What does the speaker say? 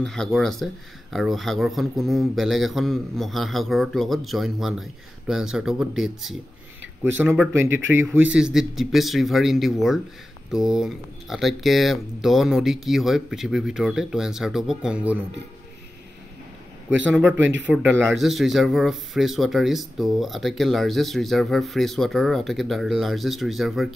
সাগৰ আছে আৰু সাগৰখন কোনো বেলেগ এখন মহাসাগৰৰ লগত জইন হোৱা নাই। তো এনচাৰটো হ'ব Dead Sea. Question number 23, which is the deepest river in the world? তো আটাইতকৈ দ নদী কি হয় পৃথিৱীৰ ভিতৰতে? তো এনচাৰটো হ'ব কংগো নদী। Question number 24, the largest reservoir of fresh water is? তো আটাইতকৈ largest reservoir, fresh ৱাটাৰৰ আটাইতকৈ লাৰ্জেষ্ট ৰিজাৰ্ভাৰ।